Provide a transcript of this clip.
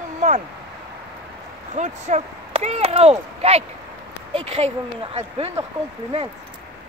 Man. Goed zo, kerel. Kijk, ik geef hem een uitbundig compliment.